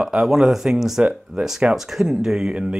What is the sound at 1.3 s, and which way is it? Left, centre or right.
Speech, right.